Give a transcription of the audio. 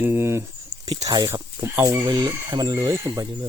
พริกไทยครับ ผมเอาไว้ให้มันเลื้อยขึ้นไปเรื่อยๆ